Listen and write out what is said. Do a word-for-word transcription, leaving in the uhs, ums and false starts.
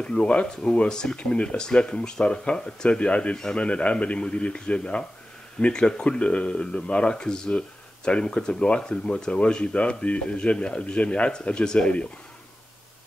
اللغات هو سلك من الأسلاك المشتركة التابعة للأمانة العامة لمديرية الجامعة، مثل كل مراكز تعليم مكثف اللغات المتواجدة بجامعة الجامعات الجزائرية.